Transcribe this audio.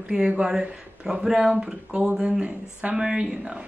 Criei agora para o verão, porque golden é summer, you know.